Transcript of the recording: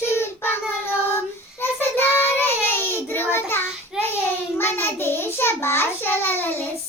శిల్పములో రసధారయై ధృవతారయై మన దేశ భాషల.